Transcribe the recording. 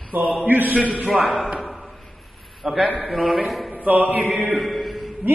So you should try. Okay? You know what I mean? So if you